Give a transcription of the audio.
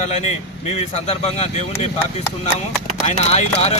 మేము ఈ సందర్భంగా దేవుణ్ణి ప్రార్థిస్తున్నాము. ఆయన ఆయులు ఆరోగ్య.